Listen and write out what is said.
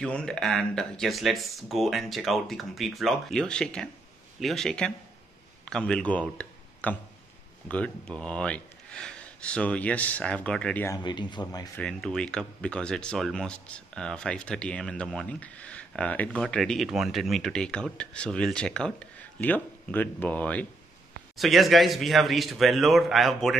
Tuned, and yes, let's go and check out the complete vlog. Leo, shake hand. Leo, shake hand. Come, we'll go out. Come. Good boy. So yes, I have got ready. I am waiting for my friend to wake up because it's almost 5:30 a.m. in the morning. It got ready. It wanted me to take out. So we'll check out. Leo, good boy. So yes guys, we have reached Vellore. I have boarded.